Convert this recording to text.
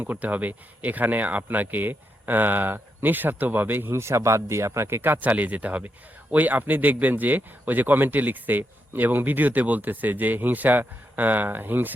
করতে হবে। এখানে আপনাকে নিঃস্বার্থভাবে হিংসা বাদ দিয়ে আপনাকে কাজ চালিয়ে যেতে হবে। ওই আপনি দেখবেন যে ওই যে কমেন্টে লিখছে এবং ভিডিওতে বলতেছে যে হিংসা হিংসা।